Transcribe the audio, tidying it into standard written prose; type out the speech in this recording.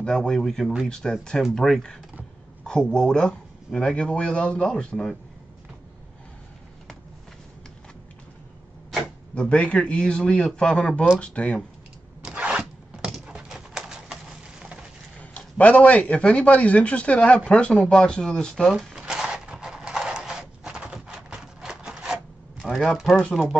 That way we can reach that 10 break quota. And I give away $1,000 tonight. The Baker easily at $500. Damn. By the way, if anybody's interested, I have personal boxes of this stuff. I got personal